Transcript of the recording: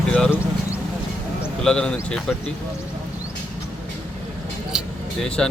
గారు కులగణన చేపట్టి దేశాన్ని.